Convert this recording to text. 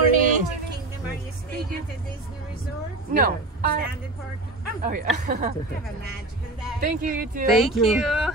Magic Kingdom, are you staying at the Disney Resort? No. Standard Park. Oh yeah. Have a magical day. Thank you, you too. Thank you.